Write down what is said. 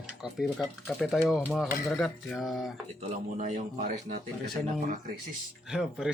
Kape, kape tayo, mga kamdragat. Ya, Ito lang muna yung pares natin kasi napaka-crisis. Pares.